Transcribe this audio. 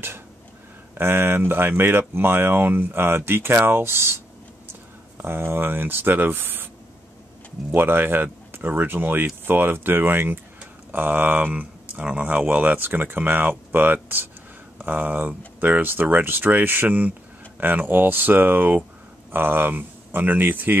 And I made up my own decals instead of what I had originally thought of doing. I don't know how well that's going to come out, but there's the registration, and also underneath here.